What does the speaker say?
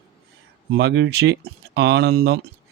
மகிழ்ச்சி, ஆனந்தம்.